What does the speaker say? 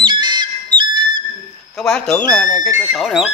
Các bác tưởng cái cửa sổ này.